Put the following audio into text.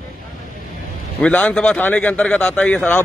विधानसभा थाने के अंतर्गत आता है ये शराब।